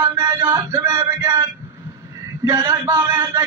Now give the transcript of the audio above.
Meca sibê bikin. Gerek bavê te.